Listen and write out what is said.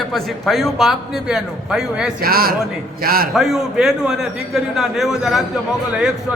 પછી ફયું બાપની બેનું, ફયું 80 ચાર, હોની, ચાર. ફયું બેનું અને દીકરીઓના 90,000 આપજો મોગલ. 100.